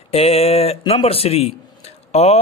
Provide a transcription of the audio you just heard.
Number 3.